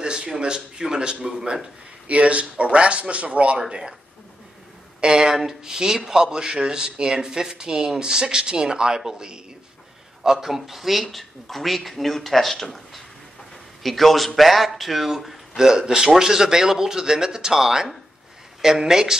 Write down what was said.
This humanist movement is Erasmus of Rotterdam. And he publishes in 1516, I believe, a complete Greek New Testament. He goes back to the sources available to them at the time and makes